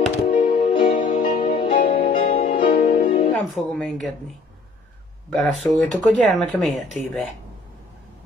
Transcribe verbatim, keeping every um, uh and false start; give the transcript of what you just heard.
Nem fogom engedni. Beleszóljatok a gyermekem életébe.